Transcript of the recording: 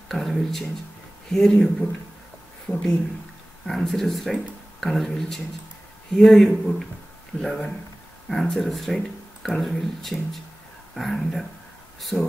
Color will change. Here you put 14, answer is right, color will change. Here you put 11, answer is right, color will change. And so.